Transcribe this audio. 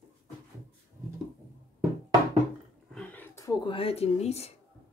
نحط فوقو هادي النيت.